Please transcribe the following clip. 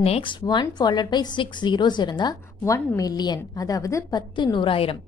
Next 1 followed by 6 zeros இருந்தால் 1 million, அதாவது 10 100,000.